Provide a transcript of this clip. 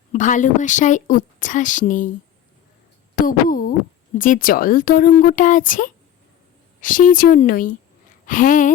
ভালোবাসায় উচ্ছ্বাস নেই, তবু যে জল তরঙ্গটা আছে সেই জন্যই। হ্যাঁ।